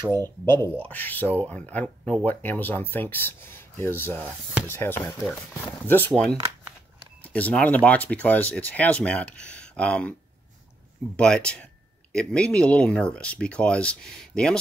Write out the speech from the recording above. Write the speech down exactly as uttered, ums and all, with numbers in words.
Bubble wash. So I don't know what Amazon thinks is, uh, is hazmat there. This one is not in the box because it's hazmat, um, but it made me a little nervous because the Amazon